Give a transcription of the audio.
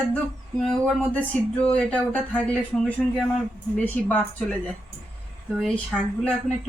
একদম ওর মধ্যে ছিদ্র এটা ওটা থাকলে সঙ্গে সঙ্গে আমার বেশি বাদ চলে যায়। তো এই শাকগুলো এখন একটু।